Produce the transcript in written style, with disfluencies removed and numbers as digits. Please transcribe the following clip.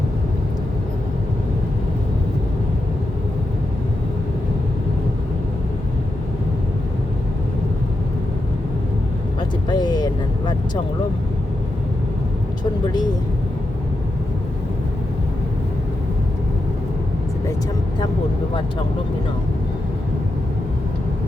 ว่าสิไปนั่นวัดช่องลม ชลบุรี สิไปทำบุญอยู่วัดช่องลมพี่น้อง